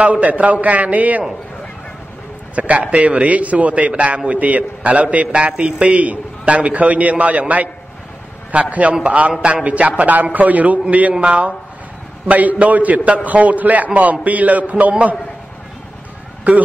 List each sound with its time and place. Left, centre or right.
0.0 s a man's voice: right
2.5 s a man's voice: right